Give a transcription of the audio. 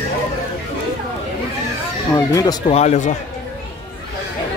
Ó, lindas toalhas, ó.